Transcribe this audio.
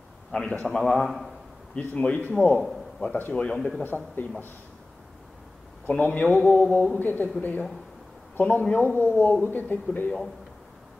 阿弥陀様はいつもいつも私を呼んでくださっています。この名号を受けてくれよ、この名号を受けてくれよ。